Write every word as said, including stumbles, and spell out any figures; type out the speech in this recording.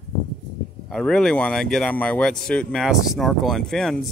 I really want to get on my wetsuit, mask, snorkel, and fins.